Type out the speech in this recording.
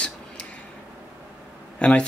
And I